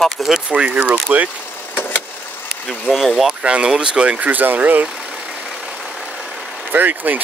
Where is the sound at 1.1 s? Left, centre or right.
Right.